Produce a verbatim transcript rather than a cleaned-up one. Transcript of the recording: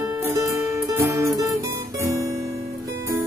(no speech)